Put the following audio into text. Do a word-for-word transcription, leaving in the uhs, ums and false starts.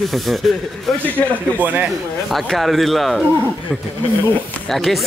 Eu achei que era Tira o boné. A cara dele lá. É aquecido.